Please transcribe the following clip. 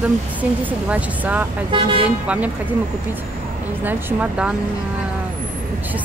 72 часа, один день. Вам необходимо купить, я не знаю, чемодан, часы.